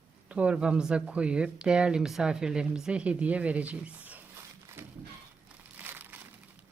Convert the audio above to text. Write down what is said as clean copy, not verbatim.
Torbamıza koyup değerli misafirlerimize hediye vereceğiz.